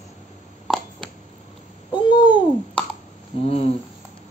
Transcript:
Ungu.